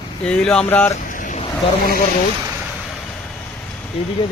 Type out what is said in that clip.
এই হলো আমরার ধর্মনগর রোড। এইদিকে।